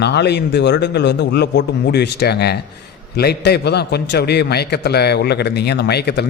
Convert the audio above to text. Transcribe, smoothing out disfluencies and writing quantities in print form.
4-5 வருடங்கள் வந்து உள்ளே போட்டு மூடி வச்சுட்டாங்க. லைட்டாக இப்போ தான் கொஞ்சம் அப்படியே மயக்கத்தில் உள்ளே கிடந்தீங்க. அந்த மயக்கத்தில்.